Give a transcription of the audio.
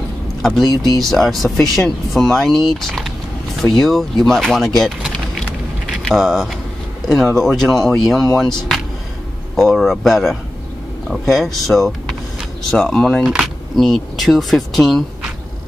I believe these are sufficient for my needs. For you, you might want to get the original OEM ones or better. Okay, so I'm gonna need two 15.